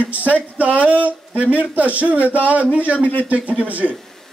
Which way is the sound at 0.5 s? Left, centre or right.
Right.